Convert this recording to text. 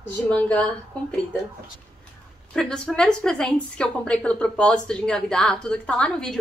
De manga comprida. Os primeiros presentes que eu comprei pelo propósito de engravidar, tudo que tá lá no vídeo.